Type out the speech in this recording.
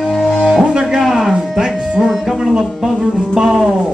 Ondergang, thanks for coming to the Buzzard's Ball.